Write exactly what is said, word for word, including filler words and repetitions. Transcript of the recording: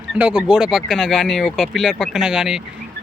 అంటే ఒక గోడ పక్కన కానీ, ఒక పిల్లర్ పక్కన కానీ.